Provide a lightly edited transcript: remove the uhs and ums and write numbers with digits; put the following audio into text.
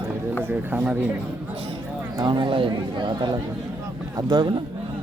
এটা হলো খানারই নেই, খাওয়ানো লাগে নাকি? ভাতা লাগে, হাত ধরবে না।